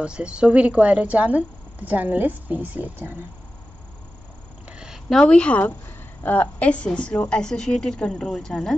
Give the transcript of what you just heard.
Losses. So we require a channel. The channel is PCH channel. Now we have SA, slow associated control channel.